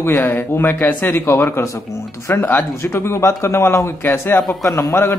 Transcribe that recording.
गया है वो मैं कैसे रिकवर कर सकूं। तो फ्रेंड आज उसी टॉपिक पर बात करने वाला हूं कि कैसे आप आपका नंबर अगर